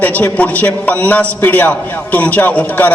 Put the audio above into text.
त्याचे पुढचे 50 पिढ्या तुमच्या उपकार.